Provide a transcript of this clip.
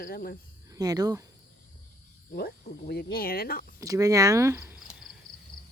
แล้วมึง แหย่ดู โอ้ยกูบ่อยากแง่แล้วเนาะ สิเป็นหยัง